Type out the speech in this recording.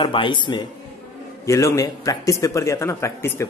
2022 में ये लोग ने प्रैक्टिस पेपर दिया था ना, प्रैक्टिस पेपर।